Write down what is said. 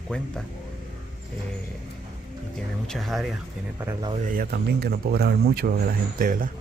Cuenta. Y tiene muchas áreas, tiene para el lado de allá también, que no puedo grabar mucho porque la gente, ¿verdad?